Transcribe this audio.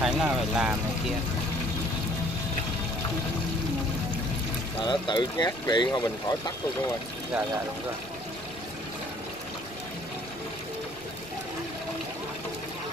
Khánh là phải làm này kia. Là nó tự ngắt điện thôi mình khỏi tắt luôn đúng không? Dạ dạ đúng rồi.